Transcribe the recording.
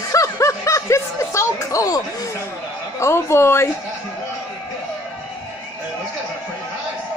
This is so cool. Oh boy. Those guys are pretty high.